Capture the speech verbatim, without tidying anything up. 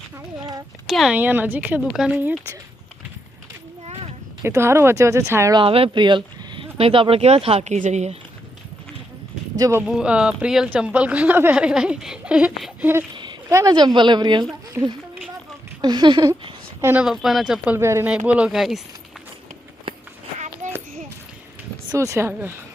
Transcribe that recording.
ક્યાં? અહીંયા નજીક છે દુકાન? અહીંયા જ છે. એ તો સારું, વચ્ચે વચ્ચે છાંયડો આવે પ્રિયલ, નહીં તો આપણે કેવા થાકી જઈએ. જો બબુ, અ, પ્રિયલ ચંપલ કોના પહેરી નાઈ? કોના ચંપલ હે પ્રિયલ? એના પપ્પાના ચપ્પલ પહેરીને આવી. બોલો ગાઈસ, શું છે આગળ?